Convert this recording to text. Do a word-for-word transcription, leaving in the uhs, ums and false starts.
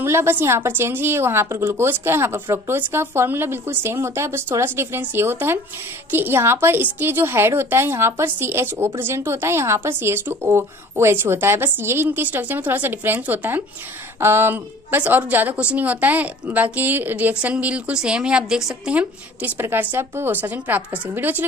Formula बस यहाँ पर चेंज ही है, वहाँ पर ग्लूकोज का, यहाँ पर फ्रुक्टोज का फॉर्मूला बिल्कुल सेम होता है, बस थोड़ा सा डिफरेंस ये होता है कि यहाँ पर इसके जो हेड होता है यहाँ पर C H O present होता है, यहाँ पर C H two O O H होता है। बस ये इनके स्ट्रक्चर में थोड़ा सा डिफरेंस होता है, आ, बस और ज्यादा कुछ नहीं होता है। बाकी रिएक्शन बिल्कुल सेम है, आप देख सकते हैं। तो इस प्रकार से आप ओसाजन प्राप्त कर सकते हैं। वीडियो अच्छी।